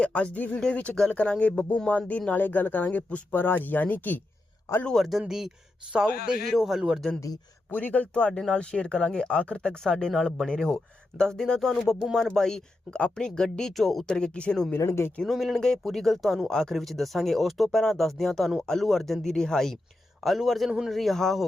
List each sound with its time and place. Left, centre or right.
0.0 s speech: centre
4.9 s a man's voice: centre
7.7 s speech: left
8.3 s a man's voice: centre
14.8 s speech: left
15.2 s a man's voice: centre
20.2 s a man's voice: centre
20.9 s a man's voice: centre